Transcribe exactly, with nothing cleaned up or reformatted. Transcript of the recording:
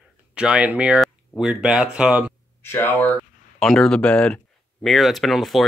Giant mirror, weird bathtub, shower, under the bed, mirror that's been on the floor.